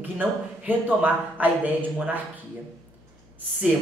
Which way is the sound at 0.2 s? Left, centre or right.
Right.